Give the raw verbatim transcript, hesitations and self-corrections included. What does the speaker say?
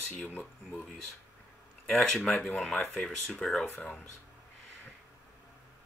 C U mo- movies. It actually might be one of my favorite superhero films.